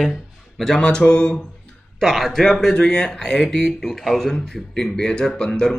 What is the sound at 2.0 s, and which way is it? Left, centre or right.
Speech, centre.